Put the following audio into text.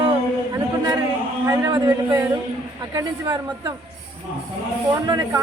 అనుకున్నారు, హైదరాబాద్ వెళ్ళిపోయారు. అక్కడి నుంచి వారు మొత్తం ఫోన్లోనే.